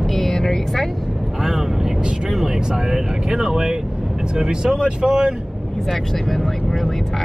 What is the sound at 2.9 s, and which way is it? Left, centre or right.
Speech, centre.